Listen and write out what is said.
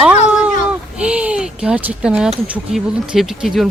Aa, hii, gerçekten hayatım çok iyi buldun. Tebrik ediyorum.